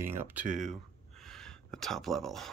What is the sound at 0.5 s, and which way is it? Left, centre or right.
Speech, right.